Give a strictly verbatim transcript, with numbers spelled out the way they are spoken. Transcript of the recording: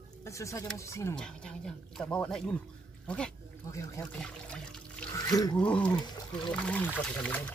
Langsung saja masuk sini, Jangan, jangan, jangan. Kita bawa naik dulu. Oke? Oke, oke, oke. Ayo. Uh, uh,